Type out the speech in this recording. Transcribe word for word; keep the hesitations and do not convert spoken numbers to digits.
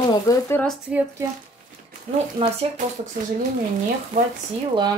Много этой расцветки. Ну, на всех просто, к сожалению, не хватило.